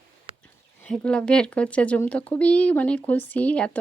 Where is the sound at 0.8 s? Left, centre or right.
Centre.